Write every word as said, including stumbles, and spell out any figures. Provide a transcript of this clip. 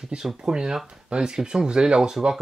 Cliquez sur le premier lien dans la description, vous allez la recevoir.